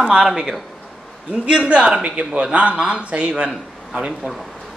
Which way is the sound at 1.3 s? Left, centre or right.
Right.